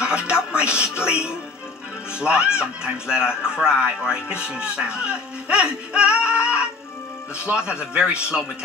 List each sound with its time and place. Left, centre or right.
0.0 s speech: centre